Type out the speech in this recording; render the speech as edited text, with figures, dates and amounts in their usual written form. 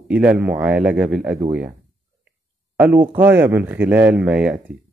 إلى المعالجة بالأدوية. الوقاية من خلال ما يأتي.